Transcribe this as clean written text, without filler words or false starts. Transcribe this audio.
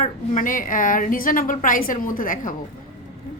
মানে রিজনেবল প্রাইসের মধ্যে দেখাবো।